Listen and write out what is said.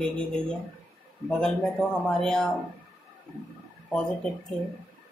भेजी गई है। बगल में तो हमारे यहाँ पॉजिटिव थे।